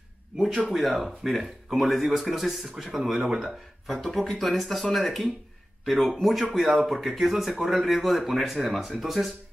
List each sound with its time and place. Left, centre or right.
0.6 s speech: centre